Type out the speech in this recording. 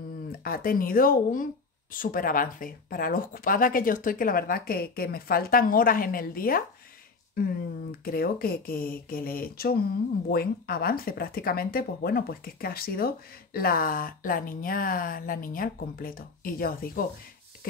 Ha tenido un súper avance. Para lo ocupada que yo estoy, que la verdad que me faltan horas en el día, creo que le he hecho un buen avance. Prácticamente, pues bueno, pues que es que ha sido la niña al completo. Y ya os digo,